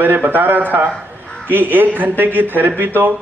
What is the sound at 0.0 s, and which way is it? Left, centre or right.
A man's voice, right.